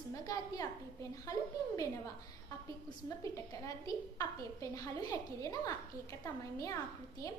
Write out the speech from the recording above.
හුස්ම ගද්දි අපේ පෙනහළු පිම්බෙනවා. අපි හුස්ම පිට කරද්දි අපේ පෙනහළු හැකිලෙනවා. ඒක තමයි මේ ආකෘතියෙන්.